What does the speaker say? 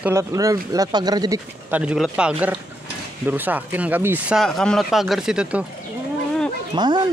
Tuh lihat pagar aja, Dik. Tadi juga lihat pagar. Dirusakin, nggak bisa kamu lihat pagar situ tuh. Mana?